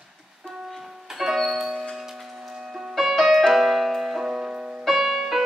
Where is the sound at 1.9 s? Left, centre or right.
Centre.